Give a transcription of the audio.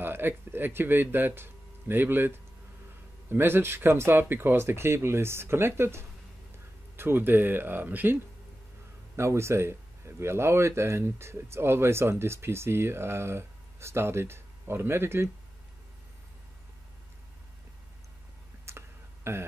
Activate that, enable it. The message comes up because the cable is connected to the machine. Now we say we allow it, and it's always on this PC started automatically.